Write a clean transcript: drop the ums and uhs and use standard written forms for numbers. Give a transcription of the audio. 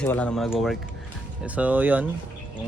Wala naman nagwo-work. So, yun. Kung